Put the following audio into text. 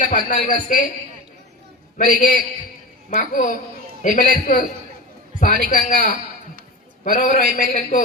2014 అస్కే మరి ఇగే మాకు ఎమ్మెల్యేకు స్థానికంగా వరొ వరొ ఎమ్మెల్యేకు.